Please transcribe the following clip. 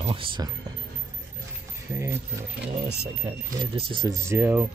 So okay, what else I got here? This is a Zale.